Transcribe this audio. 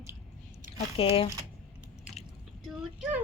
Okay.